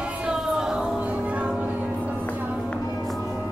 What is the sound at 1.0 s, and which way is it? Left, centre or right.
Music, right.